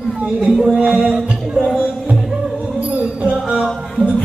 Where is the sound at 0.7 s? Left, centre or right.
Right.